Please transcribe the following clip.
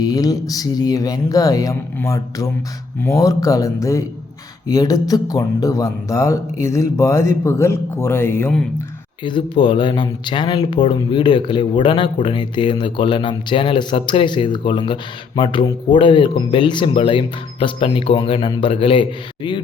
சிறிய வெங்காயம் மற்றும் மோர் கலந்து எடுத்து கொண்டு வந்தால் இதில் பாதிப்புகள் குறையும். இதுபோல் நம் சேனல் போடும் வீடியோக்களை உடனுக்குடனே தெரிந்து கொள்ள நம் சேனலை சப்ஸ்கிரைப் செய்து கொள்ளுங்கள் மற்றும் கூடவே இருக்கும் பெல் சிம்பலையும் ப்ரெஸ் பண்ணிக்கோங்க நண்பர்களே.